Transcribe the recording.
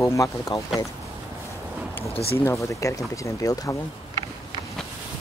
Gewoon makkelijk altijd. Om te zien dat we de kerk een beetje in beeld hebben.